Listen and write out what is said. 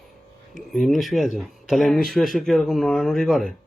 এমনি শুয়ে আছে? তাহলে এমনি শুয়ে শুয়ে কি এরকম নড়ানড়ি করে?